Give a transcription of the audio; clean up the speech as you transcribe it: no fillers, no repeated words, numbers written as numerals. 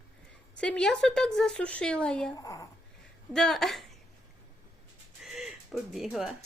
Це м'ясо так засушила я. Да. Побігла.